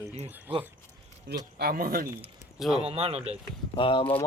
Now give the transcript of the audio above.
જો આ મહણી. જો. આમાં માનો ડાય. હા, આમાં.